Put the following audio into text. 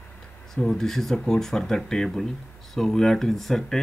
So this is the code for the table. So we have to insert a